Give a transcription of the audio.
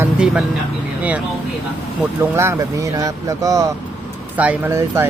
ที่มันเนี่ย หมุดลงล่างแบบนี้นะครับ แล้วก็ ใส่มาเลยใส่